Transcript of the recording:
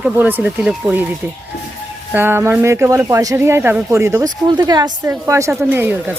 বলেছিল তিলক পরিয়ে দিতে, তা আমার মেয়েকে বলে পয়সা নিয়ে আয় তারপর পরিয়ে দেবো। স্কুল থেকে আসছে, পয়সা তো নেই ওর কাছে।